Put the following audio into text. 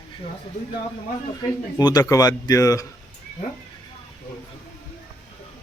उदकवाद्य.